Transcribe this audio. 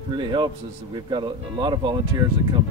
Really helps is that we've got a lot of volunteers that come.